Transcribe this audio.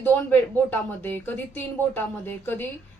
दोन बोटामध्ये, कधी तीन बोटामध्ये, कधी.